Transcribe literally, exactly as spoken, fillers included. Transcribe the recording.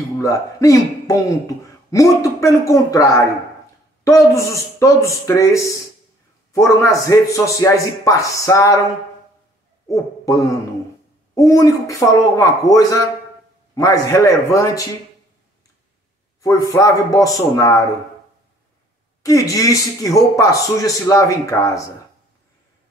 Vírgula, nem um ponto. Muito pelo contrário. Todos os todos três foram nas redes sociais e passaram o pano. O único que falou alguma coisa mais relevante foi Flávio Bolsonaro, que disse que roupa suja se lava em casa.